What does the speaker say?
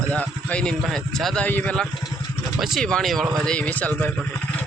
બધા ફઈની પાસે જાતા આવીએ પહેલાં, પછી પાણી વળવા જઈએ વિશાલભાઈ પાસે.